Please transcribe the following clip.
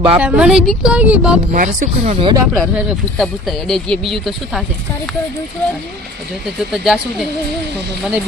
બાપ. મને બીક લાગી બાપ. મારે શું કરવાનું? હેડો, આપણે હરવે હરવે પૂછતા પૂછતા હેડે જઈએ, બીજું તો શું થશે? કારીગરો જોઈતું લાગ્યું. જોતા જોતા જાશું ને. મને.